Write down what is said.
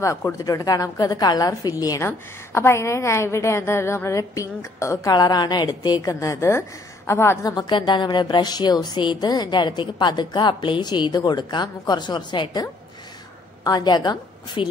കൊടുത്തിട്ടുണ്ട്, കാരണം നമുക്കത് കളർ ഫില്ല് ചെയ്യണം. അപ്പൊ അതിനെ ഞാൻ ഇവിടെ എന്താ നമ്മളൊരു പിങ്ക് കളറാണ് എടുത്തേക്കുന്നത്. അപ്പൊ അത് നമുക്ക് എന്താണ് നമ്മുടെ ബ്രഷ് യൂസ് ചെയ്ത് ഇതിന്റെ അടുത്തേക്ക് പതുക്കെ അപ്ലൈ ചെയ്ത് കൊടുക്കാം. കുറച്ച് കുറച്ചായിട്ട് അതിന്റെ അകം ഫില്ല്.